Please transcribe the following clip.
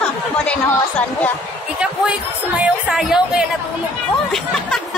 Mo din nahuwasan ka. Ikapoy ko sumayaw-sayaw kaya natulog ko.